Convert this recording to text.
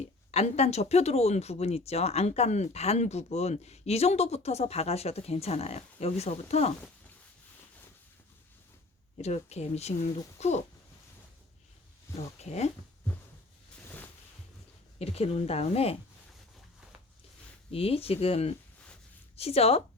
안단 접혀 들어온 부분 있죠. 안감 단 부분 이 정도 붙어서 박아주셔도 괜찮아요. 여기서부터 이렇게 미싱 놓고 이렇게 놓은 다음에 이 지금 시접.